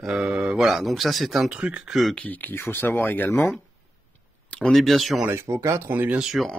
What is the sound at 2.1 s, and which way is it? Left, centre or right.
Speech, left.